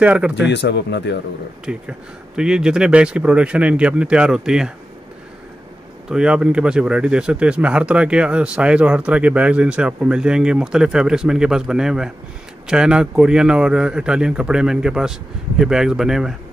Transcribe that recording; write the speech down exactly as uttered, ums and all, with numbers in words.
तैयार करते हैं? ये सब अपना तैयार हो रहा है। ठीक है, तो ये जितने बैग्स की प्रोडक्शन है इनकी अपनी तैयार होती है। तो ये आप इनके पास ये वैरायटी देख सकते हैं। इसमें हर तरह के साइज़ और हर तरह के बैग्स इनसे आपको मिल जाएंगे। मुख्तलिफ फैब्रिक्स में इनके पास बने हुए हैं। चाइना, कोरियन और इटालियन कपड़े में इनके पास ये बैग्स बने हुए हैं।